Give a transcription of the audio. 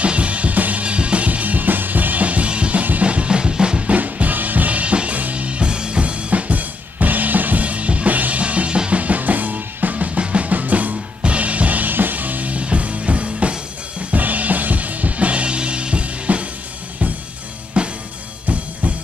(no speech)